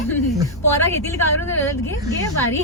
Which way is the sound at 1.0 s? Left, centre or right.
Centre.